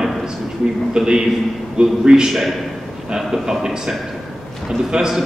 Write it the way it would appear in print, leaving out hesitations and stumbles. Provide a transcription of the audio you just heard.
Which we believe will reshape the public sector. And the first of